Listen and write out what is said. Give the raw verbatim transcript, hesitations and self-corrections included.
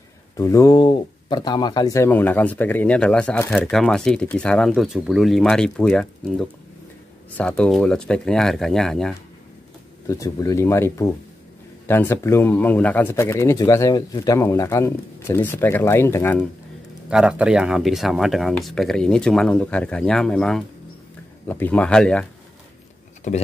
Dulu pertama kali saya menggunakan speaker ini adalah saat harga masih di kisaran tujuh puluh lima ribu ya. Untuk satu loudspeakernya harganya hanya tujuh puluh lima ribu. Dan sebelum menggunakan speaker ini juga saya sudah menggunakan jenis speaker lain dengan karakter yang hampir sama dengan speaker ini, cuman untuk harganya memang lebih mahal ya. Atau bisa